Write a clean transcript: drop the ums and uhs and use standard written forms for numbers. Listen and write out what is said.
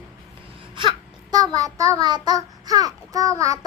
Hi, tomato, tomato, hi, tomato.